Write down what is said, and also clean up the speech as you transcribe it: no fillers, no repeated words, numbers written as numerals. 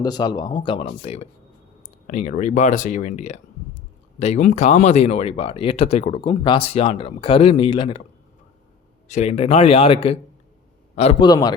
வந்து சால்வ் ஆகும். கவனம் தேவை. நீங்கள் வழிபாடு செய்ய வேண்டிய தெய்வம் காமதேனு வழிபாடு ஏற்றத்தை கொடுக்கும். ராசியா நிறம் கரு நீல நிறம். சரி, இன்றைய நாள் யாருக்கு அற்புதமாக?